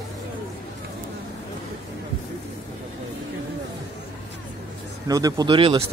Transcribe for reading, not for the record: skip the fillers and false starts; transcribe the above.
Люди подуріли.